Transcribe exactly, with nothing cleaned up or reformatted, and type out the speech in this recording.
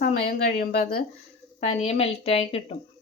സമയം കഴിയുമ്പോൾ അത് തനിയെ മെൽറ്റായി കിട്ടും.